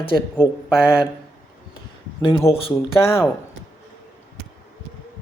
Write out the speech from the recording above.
768 1609